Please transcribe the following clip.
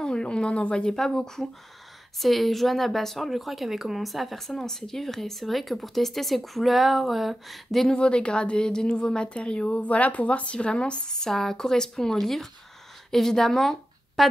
On n'en voyait pas beaucoup. C'est Johanna Basford, je crois, qui avait commencé à faire ça dans ses livres. Et c'est vrai que pour tester ses couleurs, des nouveaux dégradés, des nouveaux matériaux, voilà, pour voir si vraiment ça correspond au livre. Évidemment, pas